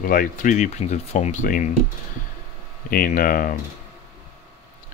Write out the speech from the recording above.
Like 3D printed foams in.